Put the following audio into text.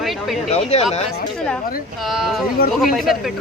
పెట్టి ఒక ఇంటి మీద పెట్రోల్.